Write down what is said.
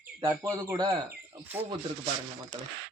தற்போது கூட பூ பூத்திருக்கு பாருங்க மக்களே.